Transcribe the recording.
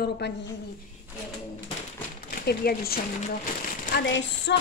Loro panini e via dicendo. Adesso.